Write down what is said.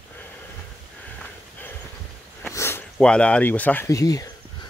Wa ala alihi wa sahbihi.